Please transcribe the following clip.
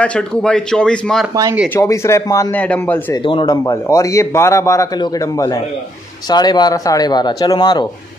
छटकू भाई 24 मार पाएंगे, 24 रैप मारने हैं डंबल से, दोनों डंबल। और ये 12-12 किलो के डंबल हैं, 12.5 12.5। चलो मारो।